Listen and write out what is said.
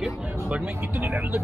But मैं इतने level तक।